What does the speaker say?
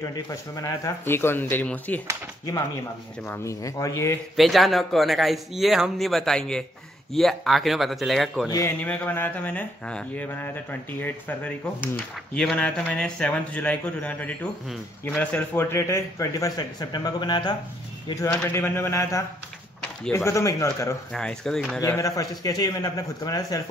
21 में बनाया था। ये कौन, तेरी मौसी है? ये मामी है, मामी है। अच्छा मामी है। और ये पहचानो कौन है गाइस, ये हम नहीं बताएंगे, ये आखिर में पता चलेगा कौन है। ये एनिमे का बनाया था मैंने। हाँ। ये बनाया था 28 फरवरी को। ये बनाया था मैंने 7 जुलाई को 2022। ये मेरा सेल्फ पोर्ट्रेट है, 25 सितंबर को बनाया था। ये 2021 में बनाया था। ये इसको तुम इग्नोर करो। हाँ, इसको तो इग्नोर करो। ये मेरा फर्स्ट स्केच है, ये मैंने अपने खुद का बनाया सेल्फ।